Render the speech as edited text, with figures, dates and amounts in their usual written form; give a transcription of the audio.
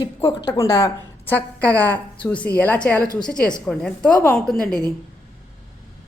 కొట్టకుండా చక్కగా చూసి ఎలా చేయాలో చూసి చేసుకోండి. ఎంతో బాగుంటుందండి ఇది.